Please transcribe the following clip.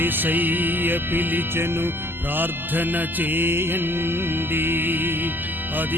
యేసయ్య పిలిచెను ప్రార్థన చేయండి. అది.